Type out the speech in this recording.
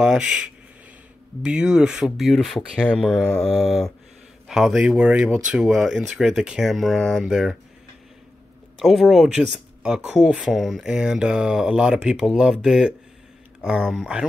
Flash. Beautiful, beautiful camera. How they were able to integrate the camera on there. Overall, just a cool phone, and a lot of people loved it. I don't